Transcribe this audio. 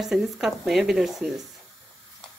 İsterseniz katmayabilirsiniz.